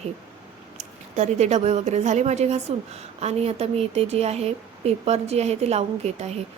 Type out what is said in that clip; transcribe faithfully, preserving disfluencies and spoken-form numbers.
तर इथे डबे वगैरे झाले माझे घासून आणि आता मी इथे जे आहे पेपर जे आहे ते लावून घेत आहे.